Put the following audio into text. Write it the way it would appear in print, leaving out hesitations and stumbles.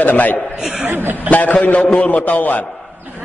តែម៉េចដែលឃើញលោកដួលម៉ូតូអត់?